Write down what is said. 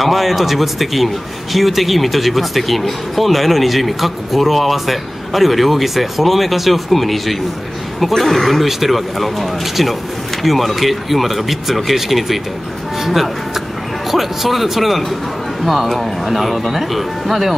名前と事物的意味、比喩的意味と事物的意味、本来の二重意味、かっこ語呂合わせ、あるいは両義性、ほのめかしを含む二重意味。もうこんなふうに分類してるわけ。基地のユーモアだからビッツの形式について。だからこれ、それなんだよ。まあ、なるほどね。まあでも。